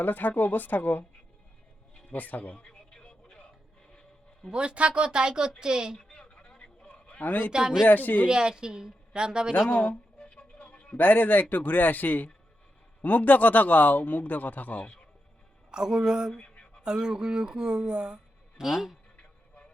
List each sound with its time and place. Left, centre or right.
0.0 s a man's voice: left
2.0 s speech: left
2.6 s a sound: left
4.5 s speech: right
6.0 s a sound: left
7.2 s a man's voice: left
7.5 s speech: centre
7.9 s a man's voice: left
8.3 s speech: centre
9.6 s speech: left
10.2 s music: left
10.9 s a man's voice: left
15.7 s speech: centre
18.6 s speech: centre